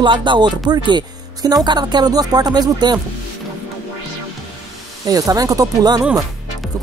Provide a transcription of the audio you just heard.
Lado da outra. Por quê? Senão o cara quebra duas portas ao mesmo tempo. Aí, tá vendo que eu tô pulando uma?